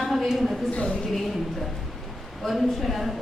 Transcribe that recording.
உனக்கு சொல்கிறேன் என்றார். ஒரு நிமிஷம் எல்லாரும்.